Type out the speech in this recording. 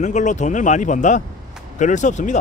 걸로 돈을 많이 번다? 그럴 수 없습니다.